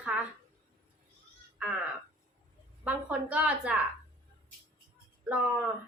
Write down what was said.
คะ บางคนก็จะ รอ